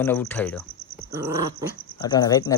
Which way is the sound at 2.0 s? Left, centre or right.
Centre.